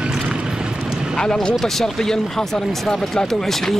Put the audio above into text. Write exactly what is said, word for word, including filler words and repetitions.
على الغوطة الشرقية المحاصرة مسرابة ثلاثة وعشرين.